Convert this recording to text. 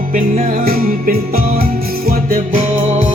เป็นน้ำเป็นตอน ว่าแต่บ่